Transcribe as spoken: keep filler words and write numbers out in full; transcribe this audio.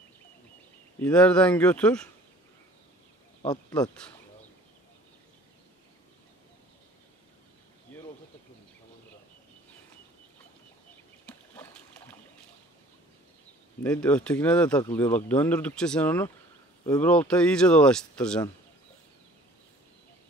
İleriden götür. Atlat. Diğer olta takılmış, tamamdır abi. Ne ötekine de takılıyor. Bak döndürdükçe sen onu öbür oltaya iyice dolaştırtacaksın.